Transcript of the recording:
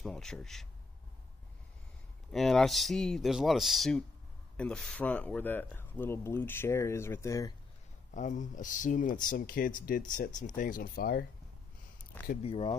Small church. And I see there's a lot of soot in the front where that little blue chair is right there. I'm assuming that some kids did set some things on fire. Could be wrong.